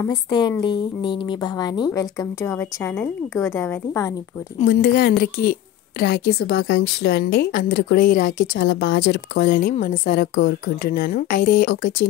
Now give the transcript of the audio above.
నమస్తే అండి, నేను మీ Bhavani. Welcome to our channel Godavari Panipuri. ముందుగా అందరికీ రాఖీ శుభాకాంక్షలు అండి. అందరూ కూడా ఈ రాఖీ చాలా బాగా జరుపుకోవాలని మనసారా కోరుకుంటున్నాను. అయితే ఒక చిన్న